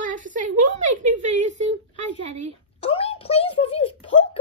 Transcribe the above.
I have to say, we'll make new videos soon. Hi, Jenny. Only Plays reviews Pokemon.